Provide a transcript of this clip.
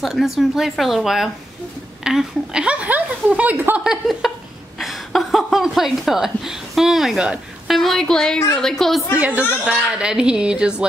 Letting this one play for a little while. Ow, ow, ow, oh my god. Oh my god. Oh my god. I'm laying really close to the edge of the bed and he just